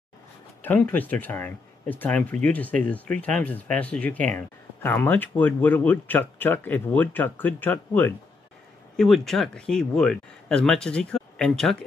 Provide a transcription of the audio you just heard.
Tongue twister time. It's time for you to say this 3 times as fast as you can. How much wood would a woodchuck chuck if woodchuck could chuck wood? He would chuck, he would, as much as he could, and chuck.